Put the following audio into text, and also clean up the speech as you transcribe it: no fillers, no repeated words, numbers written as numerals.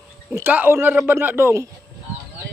Kaon na ra ba na dong?